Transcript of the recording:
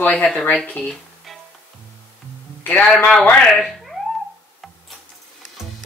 Boy had the red key. Get out of my way!